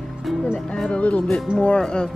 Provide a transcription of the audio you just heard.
I'm going to add a little bit more of